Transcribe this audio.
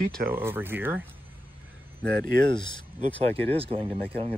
Over here that is, looks like it is going to make it. I'm